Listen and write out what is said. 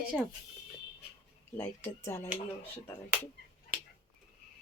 আচ্ছা, লাইটটা জ্বালাই অবশ্য, তারা একটু।